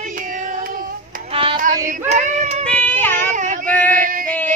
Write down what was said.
You. Happy birthday, happy birthday.